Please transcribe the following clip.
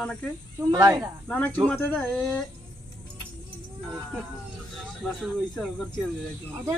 नाना के। चुम्मा दे दा। नाना के चुम्मा दे दा। ए बस वैसे ओकर चेंज हो जाए।